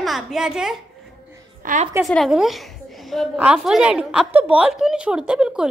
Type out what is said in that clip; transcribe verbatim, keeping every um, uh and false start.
आप भी आ जाए। आप कैसे लग रहे हैं? आप फुल रेडी। आप तो बॉल क्यों नहीं छोड़ते बिल्कुल?